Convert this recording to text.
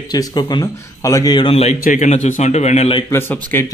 చేసుకోకుండా అలాగే ఏడో లైక్ చేయకుండా చూసామంటే వెంటనే like plus subscribe.